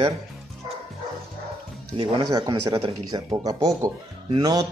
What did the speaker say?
La iguana se va a comenzar a tranquilizar poco a poco. No.